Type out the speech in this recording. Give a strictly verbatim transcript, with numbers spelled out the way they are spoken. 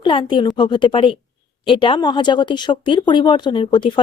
ক্লান্তি অনুভব হতে পারে। এটা মহাজাগতিক শক্তির পরিবর্তনের প্রতিফলন।